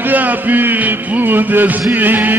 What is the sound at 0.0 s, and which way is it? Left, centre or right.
Music, right.